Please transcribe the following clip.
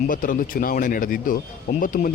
9ರಂದು ಚುನಾವಣೆ ನಡೆದಿದ್ದು, 9 ಮಂದಿ.